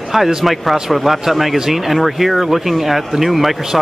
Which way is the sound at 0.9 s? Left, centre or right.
Centre.